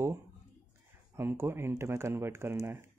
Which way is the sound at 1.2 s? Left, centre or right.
Right.